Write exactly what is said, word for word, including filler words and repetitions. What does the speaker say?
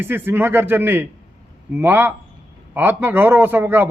BC సింహగర్జన్ని మా ఆత్మగౌరవ సభగా.